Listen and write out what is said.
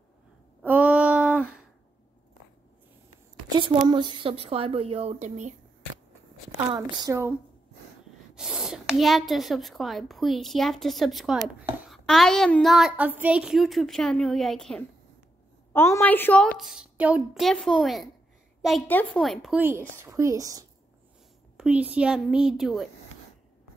Just one more subscriber, you're older than me. So you have to subscribe, please. You have to subscribe. I am not a fake YouTube channel like him. All my shorts, they're different. Like, different, please, please. Please, let me do it.